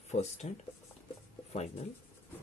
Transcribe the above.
First and final.